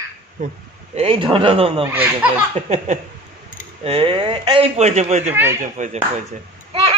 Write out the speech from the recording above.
এই ঢম ঢম ঢম ঢম পড়েছে পড়েছে, এই পড়েছে পড়েছে পড়েছে পড়েছে পড়েছে।